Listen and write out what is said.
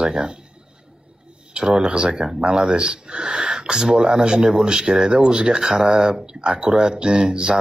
Ekan. Chiroyli qiz ekan. Молодец. Qiz bola ana shunday bo'lishi kerakda, o'ziga qarab, аккуратный.